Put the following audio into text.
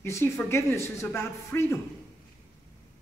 You see, forgiveness is about freedom.